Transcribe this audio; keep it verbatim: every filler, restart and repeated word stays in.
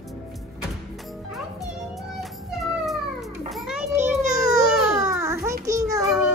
はい、ティノ。はい、ティノ。